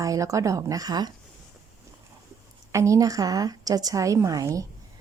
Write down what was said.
แล้วก็ดอกนะคะ อันนี้นะคะจะใช้ไหม